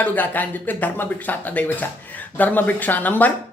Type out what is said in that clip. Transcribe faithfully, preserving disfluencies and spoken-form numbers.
గాక అని చెప్పి ధర్మభిక్ష తదైవచ. ధర్మభిక్ష నంబర్.